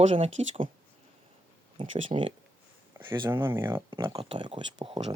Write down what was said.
Похоже на кіцьку. Ну, щось мені фізіономія на кота якогось похожа.